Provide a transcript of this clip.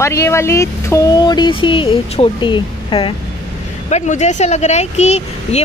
और ये वाली थोड़ी सी छोटी है, बट मुझे ऐसा लग रहा है कि ये।